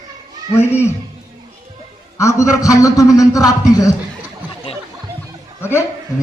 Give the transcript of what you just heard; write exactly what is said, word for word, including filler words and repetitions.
वहिनी, अगोदर खाल्लं तुम्ही, नंतर आपटीलं. ओके.